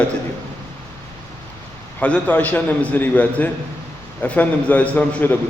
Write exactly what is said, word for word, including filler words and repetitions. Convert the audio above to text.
Ediyor. Hazreti Ayşe annemizin rivayeti, Efendimiz Aleyhisselam şöyle buyuruyor.